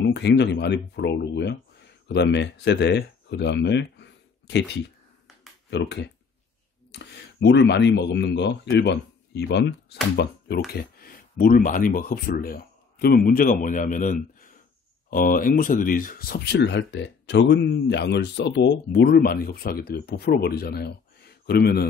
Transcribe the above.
굉장히 많이 부풀어 오르고요. 그 다음에 세대, 그 다음에 KT 이렇게 물을 많이 머금는 거 1번, 2번, 3번 이렇게 물을 많이 흡수를 해요. 그러면 문제가 뭐냐면은 앵무새들이 섭취를 할 때 적은 양을 써도 물을 많이 흡수하기 때문에 부풀어 버리잖아요. 그러면은